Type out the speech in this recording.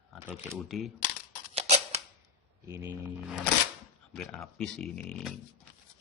Atau CUD. Ini hampir habis ini.